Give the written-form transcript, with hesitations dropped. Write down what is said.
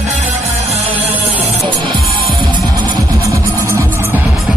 (no speech)